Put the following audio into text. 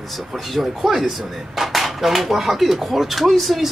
ですよ。これ非常に怖いですよね。だからもうこれはっきりこれチョイスミス。